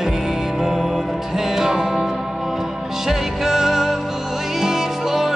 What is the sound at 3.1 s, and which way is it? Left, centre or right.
Music, centre.